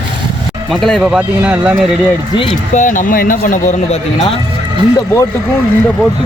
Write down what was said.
மக்களை இப்போ பார்த்தீங்கன்னா எல்லாமே ரெடி ஆகிடுச்சு. இப்போ நம்ம என்ன பண்ண போகிறோம்னு பார்த்தீங்கன்னா, இந்த போட்டுக்கும் இந்த போட்டுக்கும்.